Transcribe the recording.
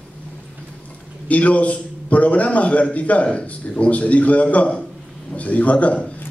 Y los programas verticales, que como se dijo acá,